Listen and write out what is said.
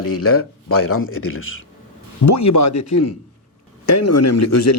Ile bayram edilir. Bu ibadetin en önemli özelliği.